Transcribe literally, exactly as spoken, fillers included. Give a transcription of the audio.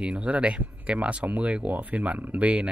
Thì nó rất là đẹp. Cái mã sáu mươi của phiên bản V này.